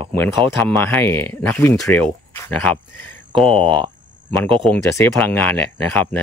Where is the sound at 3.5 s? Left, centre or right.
Centre.